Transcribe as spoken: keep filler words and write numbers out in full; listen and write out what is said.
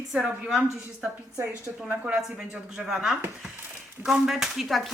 Pizzę robiłam, gdzieś jest ta pizza, jeszcze tu na kolacji będzie odgrzewana. Gąbeczki takie.